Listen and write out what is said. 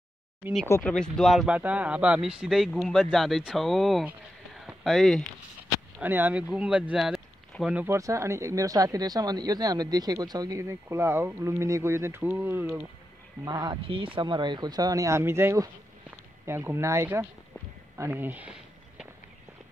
लुम्बिनीको प्रवेशद्वारबाट अब हामी सिधै गुम्बज जाँदैछौँ है। अनि हामी गुम्बज जाँदै भन्नुपर्छ। अनि मेरो साथी रहेछ। अनि यो चाहिँ हामीले देखेको छौँ कि यो चाहिँ खोला हो लुम्बिनीको, यो चाहिँ ठुलो माथिसम्म रहेको छ। अनि हामी चाहिँ यहाँ घुम्न आएका। अनि।